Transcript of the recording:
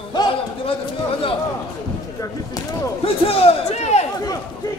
가자, 가자, 가자. 그렇지!